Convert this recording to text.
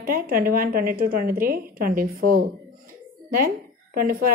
21, 22, 23, 24. Then 24.